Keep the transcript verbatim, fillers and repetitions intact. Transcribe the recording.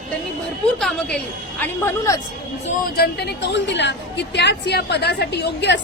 त्यांनी भरपूर कामं केली आणि म्हणूनच जो जनतेने कौल दिला की त्याच या पदासाठी योग्य.